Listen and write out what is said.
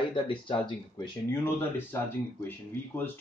The discharging equation. You know the discharging equation, V equals